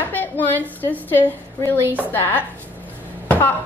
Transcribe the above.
Tap it once just to release that. Pop.